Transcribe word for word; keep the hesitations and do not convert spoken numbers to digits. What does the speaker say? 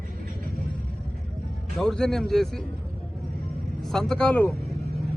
దౌర్జన్యం చేసి సంతకాలు.